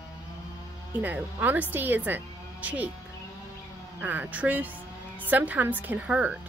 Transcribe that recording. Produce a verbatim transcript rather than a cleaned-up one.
You know, honesty isn't cheap. Uh, truth sometimes can hurt.